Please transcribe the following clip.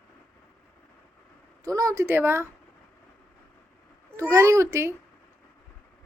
तू नव्हती तेव्हा, तू घरी होती.